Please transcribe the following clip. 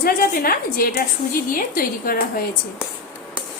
বোঝা যাবে না যে এটা সুজি দিয়ে তৈরি করা হয়েছে।